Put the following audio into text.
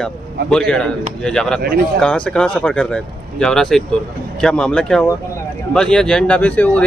आप? बोरखेड़ा, ये जावरा। कहाँ से कहाँ सफ़र कर रहे थे? जावरा से इंदौर। क्या मामला क्या हुआ? बस यहाँ जैन ढाबे से वो।